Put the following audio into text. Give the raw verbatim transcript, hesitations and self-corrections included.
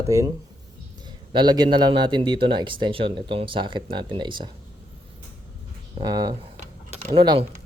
Natin, lalagyan na lang natin dito na extension itong socket natin na isa. Ah, ano lang.